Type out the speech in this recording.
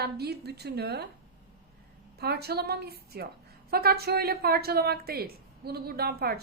Bir bütünü parçalamamı istiyor. Fakat şöyle parçalamak değil. Bunu buradan parçalamak.